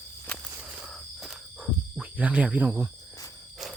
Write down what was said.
อุ้ยรังแรกพี่น้องผม